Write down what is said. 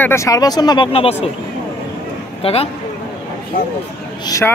এটা ষাঁড় বাছুর না বকনা বাছুর কাকা? ষাঁড়।